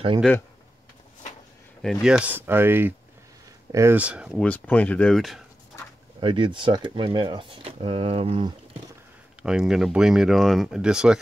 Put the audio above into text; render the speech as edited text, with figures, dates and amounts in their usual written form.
Kinda. And yes, as was pointed out, I did suck at my math. I'm going to blame it on dyslexia.